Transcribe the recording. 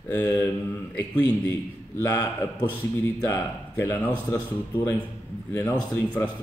E quindi la possibilità che la nostra struttura, le nostre infrastrutture